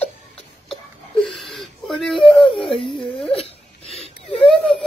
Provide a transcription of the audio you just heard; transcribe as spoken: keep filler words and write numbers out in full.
Moninga na ngai ye.